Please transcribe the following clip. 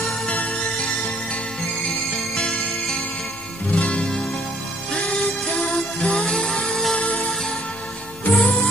Ataukah.